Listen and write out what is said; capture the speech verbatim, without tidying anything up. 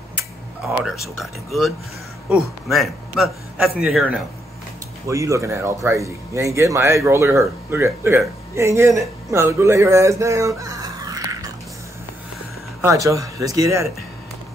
Oh, they're so goddamn good. Oh, man. But that's neither here nor now. What are you looking at all crazy? You ain't getting my egg roll. Look at her. Look at, look at her. You ain't getting it. Mother, go lay your ass down. All right, y'all. Let's get at it.